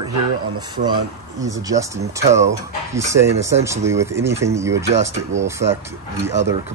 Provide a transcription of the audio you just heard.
Here on the front, he's adjusting toe. He's saying essentially with anything that you adjust, it will affect the other.